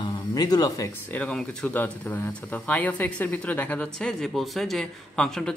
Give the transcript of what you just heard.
Mridul of x, এরকম কিছু দেওয়া যেতে পারে। আচ্ছা, তো phi of x এর ভিতরে দেখা যাচ্ছে যে বলছে যে ফাংশনটা।